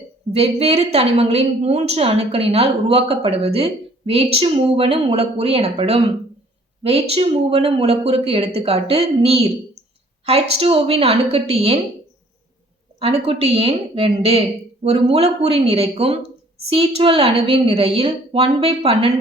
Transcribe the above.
வெவ்வேறு தனிமங்களின் மூன்று அணுக்களினால் உருவாக்கப்படுவது வேற்று மூவணு மூலக்கூறு எனப்படும். வேற்று மூவணு மூலக்கூறுக்கு எடுத்துக்காட்டு நீர். H2Oவின் அணுக்கட்டு எண் 2. ஒரு மூலக்கூறின் நிறைக்கும் C12 அணுவின் நிறையில் 1/12.